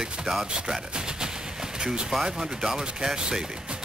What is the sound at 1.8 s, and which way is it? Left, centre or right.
Speech, right.